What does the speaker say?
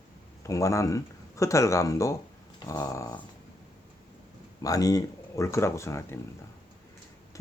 동반한 허탈감도 많이 올 거라고 생각됩니다.